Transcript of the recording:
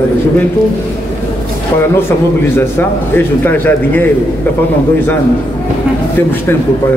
Da juventude, para a nossa mobilização, é juntar já dinheiro, ainda faltam 2 anos, temos tempo para.